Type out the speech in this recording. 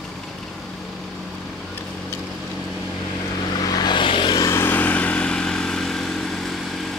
(no speech)